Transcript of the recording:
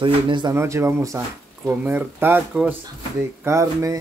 Hoy en esta noche vamos a comer tacos de carne.